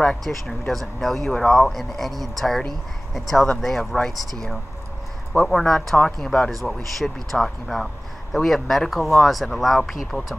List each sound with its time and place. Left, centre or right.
0.2 s speech: centre